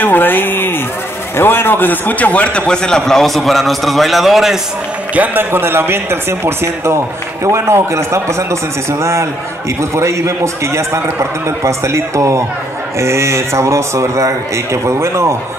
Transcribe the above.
Por ahí. Es bueno que se escuche fuerte pues el aplauso para nuestros bailadores que andan con el ambiente al 100%. Qué bueno que la están pasando sensacional. Y pues por ahí vemos que ya están repartiendo el pastelito sabroso, ¿verdad? Y que pues bueno,